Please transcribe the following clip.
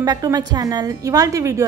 Back to my channel. ఇవాల్టి video.